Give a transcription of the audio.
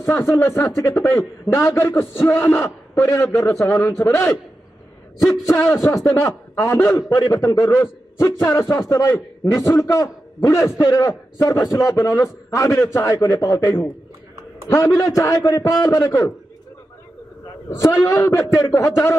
शासनलाई साँच्चीकै तपाईँ नागरिकको सेवामा परिणत गर्न चाहनुहुन्छ भने शिक्षा र स्वास्थ्यमा आमूल परिवर्तन गर्नुहोस्। शिक्षा र स्वास्थ्यलाई निशुल्क, गुणस्तरीय र सर्वसुलभ बनाउनुहोस्। हामीले चाहेको नेपाल त्यही हो। हामीले चाहेको नेपाल भनेको सयौं व्यक्तिहरूको, हजारौं।